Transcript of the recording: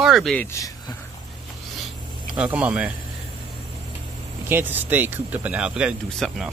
Garbage. Oh, come on, man. You can't just stay cooped up in the house. We got to do something.